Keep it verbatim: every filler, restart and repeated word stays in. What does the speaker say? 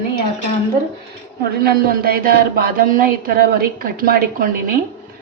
ಯಾಕಂದ್ರೆ ನೋಡಿರಿ, ನಂದು ಒಂದು ಐದಾರು ಬಾದಾಮ್ನ ಈ ಥರ ಬರೀ ಕಟ್ ಮಾಡಿಕೊಂಡಿನಿ.